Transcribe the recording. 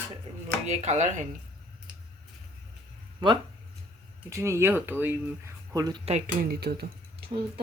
ইয়ে কালার হয়নি বল, একটুখানি ইয়ে হতো, ওই হলুদটা একটুখানি দিতে হতো। হলুদটা।